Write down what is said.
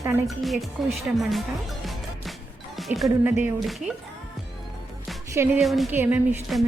తనకి ఎక్కువ ఇష్టం అంట ఇక్కడున్న దేవుడికి. శనిదేవునికి ఏమేమి ఇష్టం?